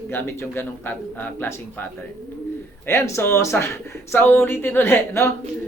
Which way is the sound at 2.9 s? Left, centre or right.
Left.